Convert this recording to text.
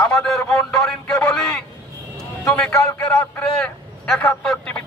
আমাদের বোন ডরিনকে বলি, তুমি কালকে রাত্রে ৭১ টিভি।